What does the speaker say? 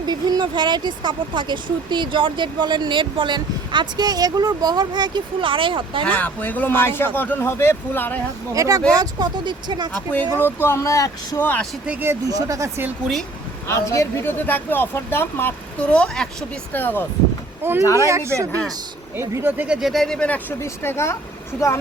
বিভিন্ন ভ্যারাইটিস কাপড় থাকে, সুতি, জর্জেট বলেন, নেট বলেন। আজকে এগুলোর বহর ভাইয়া কি ফুল 2.5 হাত, তাই না? হ্যাঁ আপু, এগুলো মাইশা কটন হবে, ফুল 2.5 হাত বহর হবে। এটা গজ কত দিচ্ছেন আজকে? আপু, এগুলো তো আমরা 180 থেকে 200 টাকা সেল করি। আজকের ভিডিওতে থাকবে অফার দাম মাত্র 120 টাকা গজ। Only যারাই নেবেন, হ্যাঁ, 120। এই ভিডিও থেকে যেটাই নেবেন 120 টাকা। শুধু।